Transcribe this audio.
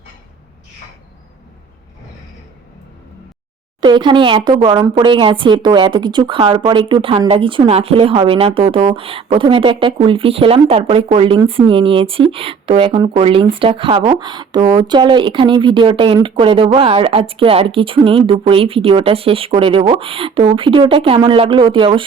তো এখানে এত গরম পড়ে গেছে, তো এত কিছু খাওয়ার পর একটু ঠান্ডা কিছু না খেলে হবে না। তো তো প্রথমে তো একটা কুলফি খেলাম, তারপরে কোল্ড ড্রিঙ্কস নিয়ে নিয়েছি। তো এখন কোল্ড ড্রিঙ্কসটা খাবো। তো চলো এখানেই ভিডিওটা এন্ড করে দেবো। আর আজকে আর কিছু নেই, দুপুরেই ভিডিওটা শেষ করে দেবো। তো ভিডিওটা কেমন লাগলো অতি অবশ্যই।